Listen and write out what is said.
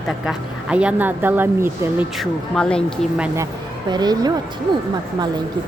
Така. А я на Доломіти лечу, маленький в мене перельот, ну, маленький.